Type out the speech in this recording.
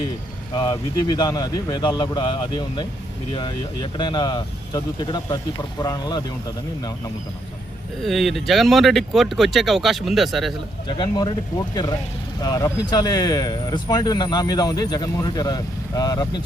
విధి విధానం అది వేదాల్లో కూడా అదే ఉంది. మీరు ఎక్కడైనా చదివితే కూడా ప్రతి పురాణంలో అదే ఉంటుందని నమ్ముతున్నాం సార్. ఈ జగన్మోహన్ రెడ్డి కోర్టుకు వచ్చే అవకాశం ఉందా సార్ అసలు? జగన్మోహన్ రెడ్డి కోర్టుకి రప్పించాలి రెస్పాన్సిబిలిటీ నా మీద ఉంది. జగన్మోహన్ రెడ్డి రప్పించాలి.